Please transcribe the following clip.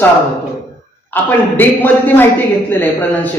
होतो. आपण डीप मध्ये ती माहिती घेतलेली आहे.